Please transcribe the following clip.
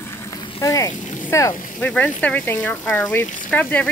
Okay, so we've rinsed everything, or we've scrubbed everything.